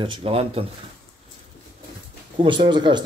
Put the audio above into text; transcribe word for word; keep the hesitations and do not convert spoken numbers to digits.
Inače, galantan. Kume, šta imaš da kažeš?